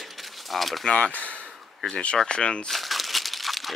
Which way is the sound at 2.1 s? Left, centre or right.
Left.